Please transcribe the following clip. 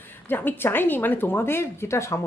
যে আমি চাইনি, মানে তোমাদের যেটা সামর্থ্য।